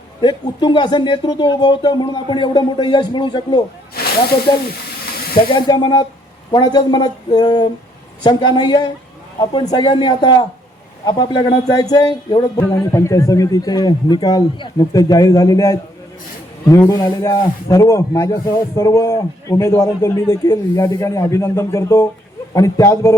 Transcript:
एक उत्तुंग असं नेतृत्व उभं होतं, म्हणून आपण एवढं मोठं यश मिळवू शकलो. याबद्दल सगळ्यांच्या मनात, कोणाच्याच मनात शंका नाही आहे. आपण सगळ्यांनी आता आपापल्या गणात जायचं आहे, एवढंच. आणि पंचायत समितीचे निकाल नुकतेच जाहीर झालेले आहेत. निवडून आलेल्या सर्व, माझ्यासह सर्व उमेदवारांचं मी देखील या ठिकाणी अभिनंदन करतो आणि त्याचबरोबर.